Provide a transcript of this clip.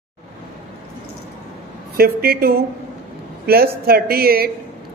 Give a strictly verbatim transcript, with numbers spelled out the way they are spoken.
Fifty two plus thirty eight.